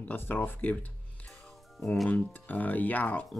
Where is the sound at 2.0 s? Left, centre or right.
Left.